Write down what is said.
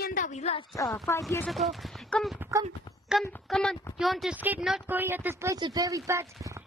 That we left 5 years ago. Come, come, come, come on. You want to escape North Korea? This place is very bad.